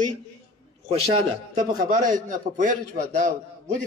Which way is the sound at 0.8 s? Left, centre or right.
Right.